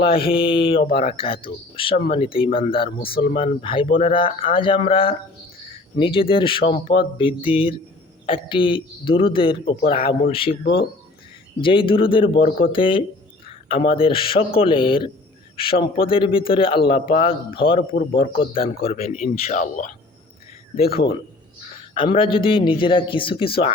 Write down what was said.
ওবারাকাতু। সম্মানিত ইমানদার মুসলমান ভাই বোনেরা, আজ আমরা নিজেদের সম্পদ বৃদ্ধির একটি দুরুদের উপর আমল শিখব, যেই দুরুদের বরকতে আমাদের সকলের সম্পদের ভিতরে আল্লাহ পাক ভরপুর বরকত দান করবেন ইনশাআল্লাহ। দেখুন, আমরা যদি নিজেরা কিছু কিছু